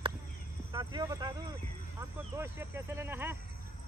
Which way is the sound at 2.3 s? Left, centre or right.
Centre.